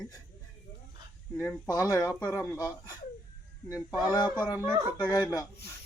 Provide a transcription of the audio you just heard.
నేను పాల వ్యాపారంలో పెద్దగా అయినా.